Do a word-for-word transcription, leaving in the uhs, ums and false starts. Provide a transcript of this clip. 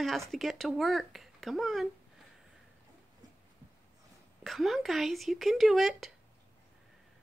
Has to get to work. Come on. Come on, guys. You can do it.